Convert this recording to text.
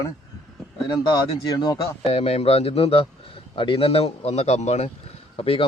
അതിനെന്താ ആദ്യം ചെയ്യേണ്ടത് നോക്കാം. മെയിൻ ബ്രാഞ്ചിൽ നിന്ന് എന്താ അടിയിൽ നിന്ന് തന്നെ വന്ന കമ്പാണ്. അപ്പോൾ ഈ